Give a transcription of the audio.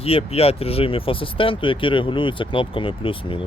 Є 5 режимів асистенту, які регулюються кнопками плюс-мінус.